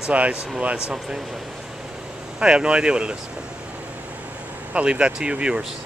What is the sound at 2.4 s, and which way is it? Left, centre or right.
Speech, centre.